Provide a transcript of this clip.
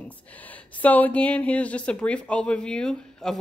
So again, here's just a brief overview of